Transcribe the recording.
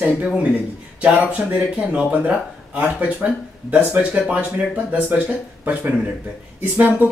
Time पे वो मिलेगी। चार ऑप्शन दे रखे हैं, 9:15, 8:55, 10:05 पर, 10:55 पर। इसमें हमको।